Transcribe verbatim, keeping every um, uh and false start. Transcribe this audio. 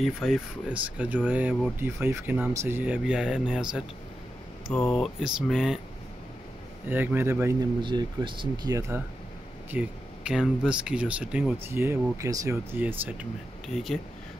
T five इसका जो है वो टी फाइव के नाम से ये अभी आया है नया सेट। तो इसमें एक मेरे भाई ने मुझे क्वेश्चन किया था कि कैनवस की जो सेटिंग होती है वो कैसे होती है सेट में, ठीक है।